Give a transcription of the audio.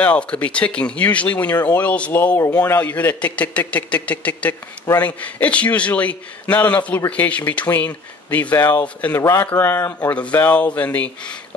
Valve could be ticking. Usually when your oil's low or worn out, you hear that tick, tick, tick, tick, tick, tick, tick, tick running. It's usually not enough lubrication between the valve and the rocker arm, or the valve and the